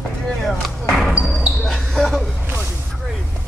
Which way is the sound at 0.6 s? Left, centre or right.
Centre.